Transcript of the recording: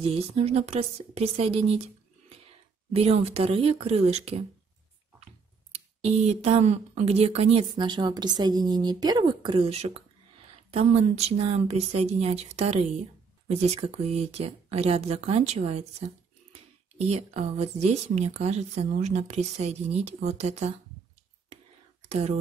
Здесь нужно присоединить. Берем вторые крылышки. И там, где конец нашего присоединения первых крылышек, там мы начинаем присоединять вторые. Вот здесь, как вы видите, ряд заканчивается. И вот здесь, мне кажется, нужно присоединить вот это второе.